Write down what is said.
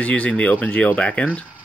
Using the OpenGL backend.